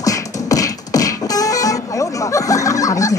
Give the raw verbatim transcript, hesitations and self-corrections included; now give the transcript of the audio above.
哎呦我的妈！